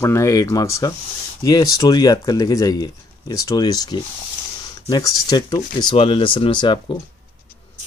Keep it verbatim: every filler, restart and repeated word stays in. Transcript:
पढ़ना है eight marks का। ये स्टोरी याद कर लेके जाइए, ये स्टोरी इसकी। नेक्स्ट चेट्टू, इस वाले लेसन में से आपको।